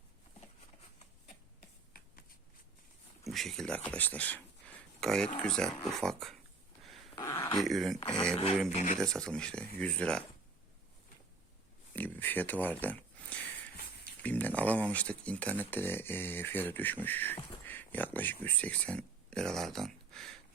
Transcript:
Bu şekilde arkadaşlar. Gayet güzel, ufak bir ürün. Bu ürün BİM'de de satılmıştı. 100 lira gibi bir fiyatı vardı. BİM'den alamamıştık. İnternette de fiyatı düşmüş. Yaklaşık 180 liralardan.